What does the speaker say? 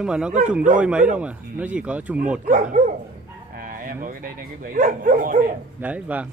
Nhưng mà nó có chùm đôi mấy đâu mà, nó chỉ có chùm một quả. À em có cái đây là cái bưởi mẫu ngon này. Đấy, vâng.